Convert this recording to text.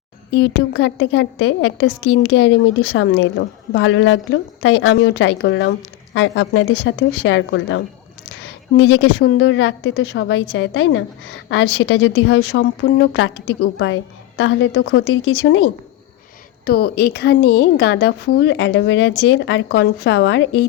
YouTube ঘাঁটতে ঘাঁটতে একটা skin care remedy সামনে এলো, ভালো লাগলো, তাই আমিও ট্রাই করলাম আর আপনাদের সাথেও শেয়ার করলাম। নিজেকে সুন্দর রাখতে তো সবাই চায়, তাই না? আর সেটা যদি হয় সম্পূর্ণ প্রাকৃতিক উপায়, তাহলে তো ক্ষতির কিছু নেই। তো এখানে গাঁদা ফুল, aloe vera gel আর কর্নফ্লাওয়ার এই